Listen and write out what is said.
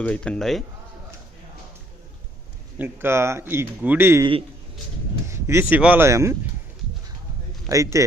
అవుతున్నాయి. ఇంకా ఈ గుడి, ఇది శివాలయం. అయితే.